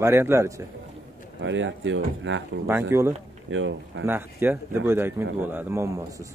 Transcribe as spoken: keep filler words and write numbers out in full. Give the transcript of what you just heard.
Variantlarichi? Variant yo'q, naqd pul. Bank yo'li? Yo'q. Naqdga любой dokument bo'ladi, muammosiz.